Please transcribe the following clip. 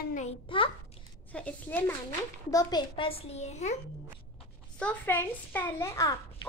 नहीं था, तो इसलिए मैंने दो पेपर्स लिए हैं। सो फ्रेंड्स, पहले आपको